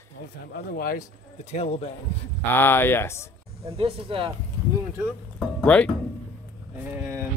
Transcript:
All the time. Otherwise, the tail will bang. Ah, yes. And this is a aluminum tube. Right. And